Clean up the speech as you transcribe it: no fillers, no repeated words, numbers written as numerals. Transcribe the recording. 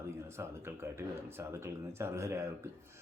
അതിങ്ങനെ സാധുക്കൾക്കായിട്ട് വിതരണം. സാധുക്കൾ എന്ന് വെച്ചാൽ അർഹരായവർക്ക്.